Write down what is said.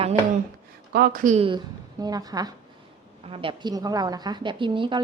อย่างหนึ่งก็คือนี่นะคะ แบบพิมพ์ของเรานะคะ แบบพิมพ์นี้ก็